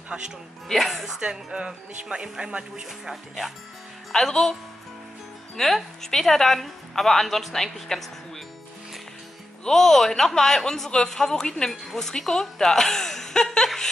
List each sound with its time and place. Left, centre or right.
0.7 s a woman's voice: centre
1.2 s speech: right
4.1 s a woman's voice: centre
5.6 s a woman's voice: centre
9.7 s a woman's voice: centre
11.8 s speech: centre
12.1 s a woman's voice: centre